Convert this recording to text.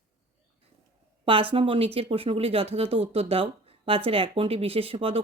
5 নম্বর, নিচের প্রশ্নগুলি যথাযথ উত্তর দাও। 5-এর 1, কোনটি বিশেষ্য পদ?